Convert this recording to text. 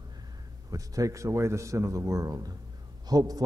which takes away the sin of the world. Hopeful.